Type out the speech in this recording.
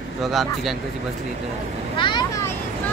बघा, आमची गँग कशी बसली इथे.